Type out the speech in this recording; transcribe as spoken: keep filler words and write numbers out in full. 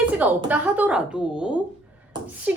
가 없다 하더라도.